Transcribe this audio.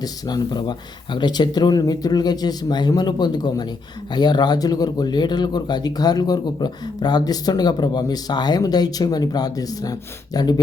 ప్రార్థిస్తున్నాను ప్రభా. అక్కడ శత్రువులు మిత్రులుగా చేసి మహిమను పొందుకోమని అయ్యా, రాజుల కొరకు, లీడర్ల కొరకు, అధికారుల కొరకు ప్రార్థిస్తుండగా ప్రభా మీ సహాయం దయచేయమని ప్రార్థిస్తున్నాను. దాన్ని.